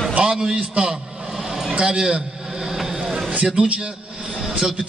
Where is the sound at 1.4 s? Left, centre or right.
Centre.